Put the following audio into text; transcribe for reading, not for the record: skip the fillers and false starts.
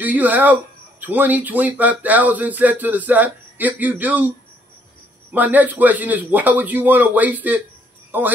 Do you have 20, 25,000 set to the side? If you do, my next question is, why would you want to waste it on